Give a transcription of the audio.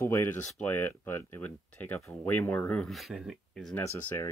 Cool way to display it, but it would take up way more room than is necessary.